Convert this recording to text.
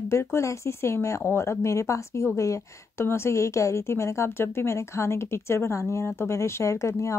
बिल्कुल ऐसी सेम है और अब मेरे पास भी हो गई है। तो मैं उसे यही कह रही थी, मैंने कहा अब जब भी मैंने खाने की पिक्चर बनानी है ना तो मैंने शेयर करनी है।